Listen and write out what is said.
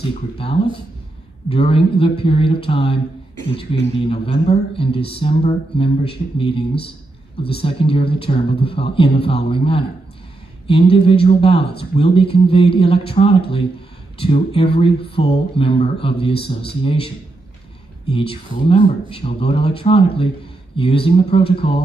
Secret ballot during the period of time between the November and December membership meetings of the second year of the term in the following manner. Individual ballots will be conveyed electronically to every full member of the association. Each full member shall vote electronically using the protocol.